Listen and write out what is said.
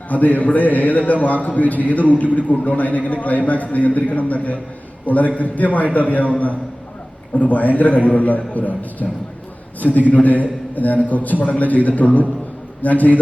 അത് എവിടെ ഏതെല്ലാം വാക്കുപയോഗിച്ച് ഏത് റൂട്ടിൽ കൂടി കൊണ്ടുപോകണം, അതിനെങ്ങനെ ക്ലൈമാക്സ് നിയന്ത്രിക്കണം എന്നൊക്കെ വളരെ കൃത്യമായിട്ട് അറിയാവുന്ന ഒരു ഭയങ്കര കഴിവുള്ള ഒരു ആർട്ടിസ്റ്റാണ് സിദ്ദിഖിനൂടെ. ഞാൻ കുറച്ച് പടങ്ങളെ ചെയ്തിട്ടുള്ളൂ. ഞാൻ ചെയ്ത.